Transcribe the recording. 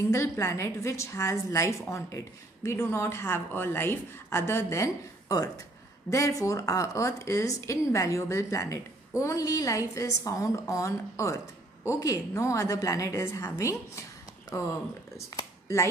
Single planet which has life on it. We do not have a life other than Earth. Therefore, our Earth is invaluable planet. Only life is found on Earth. Okay, no other planet is having life.